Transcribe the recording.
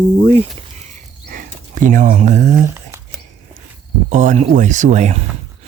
ย พี่น้องเอ้ย อ่อนอวยสวย